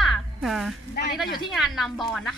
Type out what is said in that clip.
ค่ะ วันนี้เราอยู่ที่งานนำบอลนะคะ